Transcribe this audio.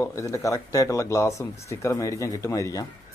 ഇതിന്റെ കറക്റ്റായിട്ടുള്ള ഗ്ലാസും സ്റ്റിക്കറും മേടിക്കാൻ കിട്ടുമായിരിക്കാം.